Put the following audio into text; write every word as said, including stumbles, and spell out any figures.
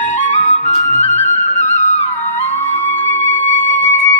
(no speech)